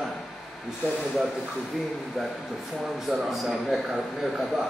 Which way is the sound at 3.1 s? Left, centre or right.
Centre.